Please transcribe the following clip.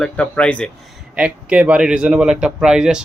একটা প্রাইজে, একেবারে রিজনেবল একটা প্রাইজে।